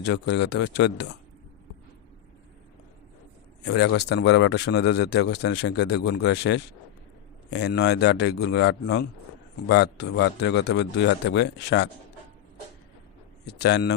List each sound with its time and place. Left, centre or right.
0.0 s a man's voice: left
3.6 s a man's voice: left
13.4 s a man's voice: left